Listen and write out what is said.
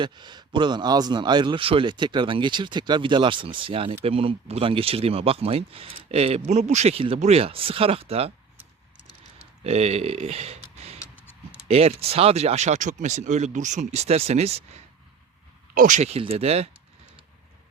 Buradan ağzından ayrılır. Şöyle tekrardan geçirir, tekrar vidalarsınız. Yani ben bunu buradan geçirdiğime bakmayın. Bunu bu şekilde buraya sıkarak da eğer sadece aşağı çökmesin, öyle dursun isterseniz o şekilde de.